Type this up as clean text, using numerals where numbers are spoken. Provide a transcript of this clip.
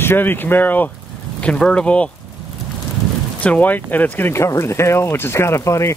Chevy Camaro convertible. It's in white and it's getting covered in hail, which is kind of funny.